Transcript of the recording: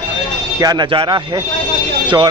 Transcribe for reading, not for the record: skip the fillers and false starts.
क्या नज़ारा है।